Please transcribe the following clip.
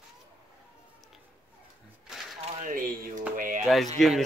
Only you. Guys, give me.